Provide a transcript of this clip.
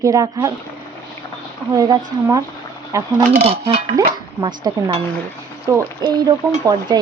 রাখা হয়ে গেছে আমার। এখন আমি ঢাকনা তুলে মাছটাকে নামিয়ে নেব। তো এই রকম পর্যায়ে।